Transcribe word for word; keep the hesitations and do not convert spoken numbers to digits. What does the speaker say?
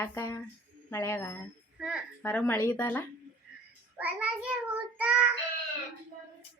ಯಾಕ ಮಳ್ಯಾಗ? ಹೊರಗೆ ಮಳಿ ಇದಲ್ಲ. ಒಳಗೆ ಊಟ.